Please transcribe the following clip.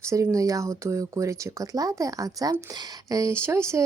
Все рівно я готую курячі котлети, а це щось.